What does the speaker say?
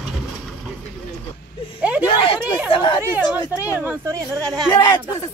اهدي منصورين منصورين منصورين منصورين. يا ريت.